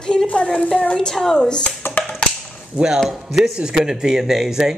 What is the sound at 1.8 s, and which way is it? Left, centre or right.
Finger snapping, left.